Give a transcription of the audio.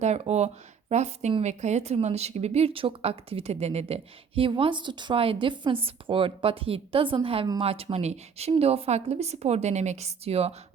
O rafting ve kaya tırmanışı gibi birçok aktivite denedi. He wants to try a different sport, but he doesn't have much money. Şimdi o farklı bir spor denemek istiyor.